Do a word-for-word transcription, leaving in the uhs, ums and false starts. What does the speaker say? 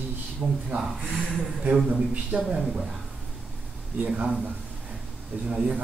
시봉탱아. 배운 놈이 피자 모양이 뭐야? 이해 가는가? 예준아, 이해 가?